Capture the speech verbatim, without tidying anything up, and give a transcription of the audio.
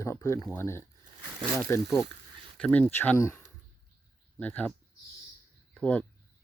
ฉพาะพืชหัวเนี่ยไม่ว่าเป็นพวกขมิ้นชัน นะครับ พวก